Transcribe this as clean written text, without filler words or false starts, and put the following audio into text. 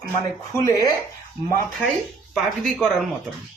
মানে খুলে মাথায় পাগড়ি করার মতন।